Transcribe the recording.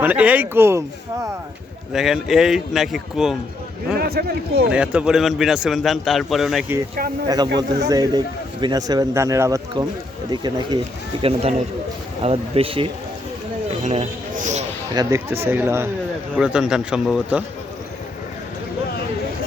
মানে এই কম, দেখেন এই নাকি কম, মানে এত পরিমাণ বিনা সেভেন ধান, তারপরেও নাকি কাকা বলতেছে যে এদিক বিনা সেভেন ধানের আবাদ কম, এদিকে নাকি এখানে ধানের আবাদ বেশি। এখানে কাকা দেখতেছে এগুলা পুরাতন ধান সম্ভবত।